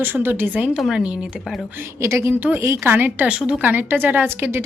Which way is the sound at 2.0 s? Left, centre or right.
Right.